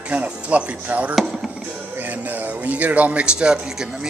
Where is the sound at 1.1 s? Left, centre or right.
Centre.